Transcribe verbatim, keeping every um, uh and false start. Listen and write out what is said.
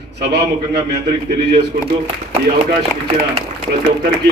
సభాముఖంగా మీ అందరికీ తెలియజేసుకుంటూ, ఈ అవకాశం ఇచ్చిన ప్రతి ఒక్కరికి.